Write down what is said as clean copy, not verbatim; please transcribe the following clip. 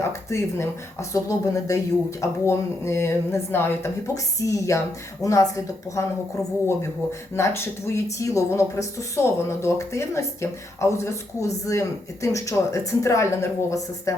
Активним, а суглоби не дають, або не знаю, там гіпоксія унаслідок поганого кровообігу, наче твоє тіло воно пристосовано до активності, а у зв'язку з тим, що центральна нервова система